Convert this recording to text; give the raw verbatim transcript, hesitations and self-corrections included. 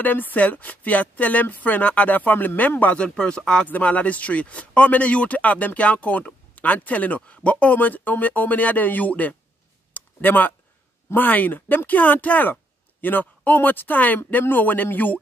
Themselves, if you tell them friend and other family members when person asks them all on the street, how many youth have them can count and tell you know. But how much, how many, how many of them youth them? Them are mine. Them can't tell. You know, how much time them know when them youth.